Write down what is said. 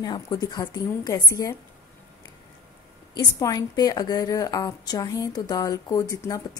मैं आपको दिखाती हूँ कैसी है। इस पॉइंट पे अगर आप चाहें तो दाल को जितना पतला